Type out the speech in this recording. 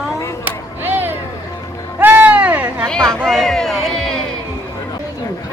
เฮ้ยแหกปากเลย